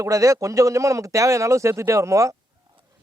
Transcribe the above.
கூடாது, கொஞ்சம் கொஞ்சமாக நமக்கு தேவையான அளவு சேர்த்துக்கிட்டே வரணும்.